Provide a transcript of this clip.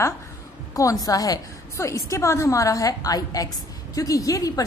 कौन सा है। सो इसके बाद हमारा है IX, क्योंकि ये।